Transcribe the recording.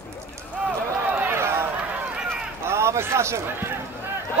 Bravo, Саша!